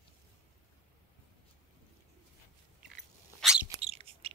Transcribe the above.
(no speech)